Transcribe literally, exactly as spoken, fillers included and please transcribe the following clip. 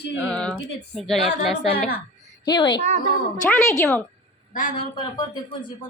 अं, हे गळ्यातलं असं हे होय, छान आहे की मग. दहा दहा रुपयाला प्रत्येक कोणची पण.